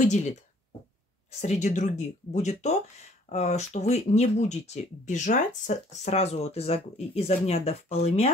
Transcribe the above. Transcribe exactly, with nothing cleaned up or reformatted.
Выделит среди других, будет то, что вы не будете бежать сразу вот из, из огня до в полымя.